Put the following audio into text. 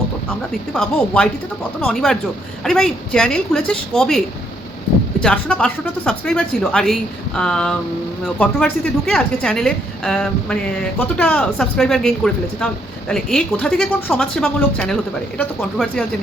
পতন আমরা দেখতে পাবো। ওয়াইটিতে তো পতন অনিবার্য। আরে ভাই, চ্যানেল খুলেছে কবে? 400 না 500টা তো সাবস্ক্রাইবার ছিল। আর এই কন্ট্রোভার্সিতে ঢুকে আজকে চ্যানেলে মানে কতটা সাবস্ক্রাইবার গেইন করে ফেলেছে। তাহলে এ কোথা থেকে কোন সমাজসেবামূলক চ্যানেল হতে পারে? এটা তো কন্ট্রোভার্সিয়াল।